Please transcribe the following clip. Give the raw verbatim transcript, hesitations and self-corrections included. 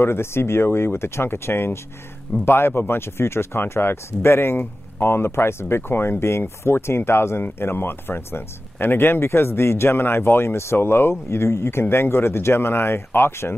Go to the C B O E with a chunk of change, buy up a bunch of futures contracts, betting on the price of Bitcoin being fourteen thousand in a month, for instance. And again, because the Gemini volume is so low, you, you can then go to the Gemini auction.